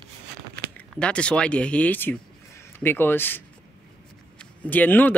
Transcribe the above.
That is why they hate you, because they know.